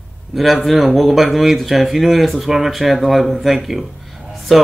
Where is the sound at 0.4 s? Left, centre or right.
Centre.